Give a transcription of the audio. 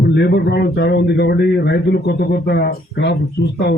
Labour problem చాలా ఉంది కాబట్టి రైతులు కొత్త కొత్త క్రాప్ చూస్తా.